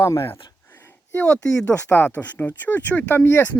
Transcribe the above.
Метри. І от її достатньо. Чуть-чуть там є.